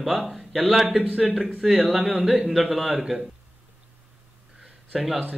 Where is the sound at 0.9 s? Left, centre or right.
Right.